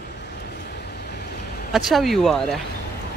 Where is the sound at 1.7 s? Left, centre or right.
Centre.